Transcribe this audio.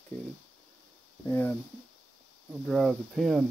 And I'll drive the pin.